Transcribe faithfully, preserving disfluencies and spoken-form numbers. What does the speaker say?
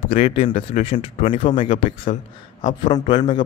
Upgrade in resolution to twenty-four megapixel, up from twelve megapixel.